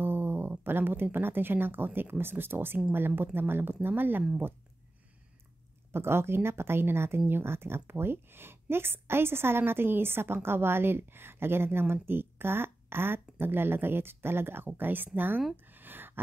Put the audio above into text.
Palambutin pa natin siya ng kaunti. Mas gusto ko kasing malambot na malambot na malambot. Pag okay na, patayin na natin yung ating apoy. Next ay sasalang natin yung isa pang kawali. Lagyan natin ng mantika at naglalagay ito talaga ako guys ng